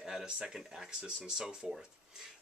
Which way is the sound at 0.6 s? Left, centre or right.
Centre.